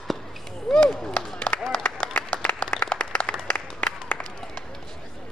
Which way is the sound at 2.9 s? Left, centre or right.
Left.